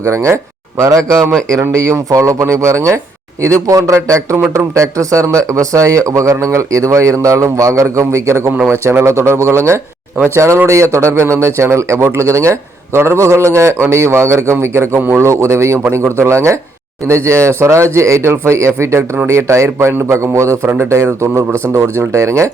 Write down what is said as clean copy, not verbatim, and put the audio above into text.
இருக்கிறேங்க. மறக்காமல் இரண்டையும் ஃபாலோ பண்ணி பாருங்கள். இது போன்ற டிராக்டர் மற்றும் டிராக்டர் சார்ந்த விவசாய உபகரணங்கள் எதுவாக இருந்தாலும் வாங்கறக்கும் விற்கிறக்கும் நம்ம சேனலை தொடர்பு கொள்ளுங்க. நம்ம சேனலுடைய தொடர்பு என்ன சேனல் எபோட்டில் இருக்குதுங்க. தொடர்பு கொள்ளுங்க. வண்டியை வாங்கறக்கும் விற்கிறக்கும் முழு உதவியும் பண்ணி கொடுத்துடலாங்க. இந்த ஸ்வராஜ் 815 FE டிராக்டருடைய tyre பாயிண்ட்னு பார்க்கும்போது front tyre 90% original டயருங்க.